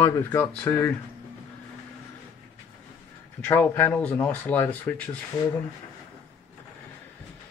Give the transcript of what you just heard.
We've got two control panels and isolator switches for them.